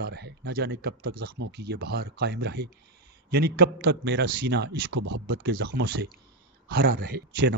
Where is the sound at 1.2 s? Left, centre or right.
Right.